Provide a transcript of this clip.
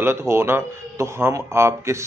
गलत हो ना तो हम आपके।